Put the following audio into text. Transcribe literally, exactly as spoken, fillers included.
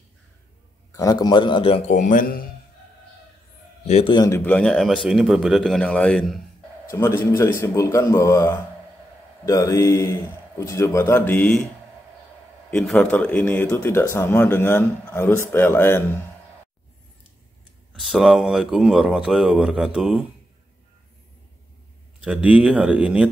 Karena kemarin ada yang komen, yaitu yang dibilangnya M S W ini berbeda dengan yang lain. Cuma di sini bisa disimpulkan bahwa dari uji coba tadi, inverter ini itu tidak sama dengan arus P L N. Assalamualaikum warahmatullahi wabarakatuh. Jadi hari ini